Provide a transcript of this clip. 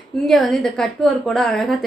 இங்கே வந்து இந்த கட் ஒர்க்கோட அழகாக.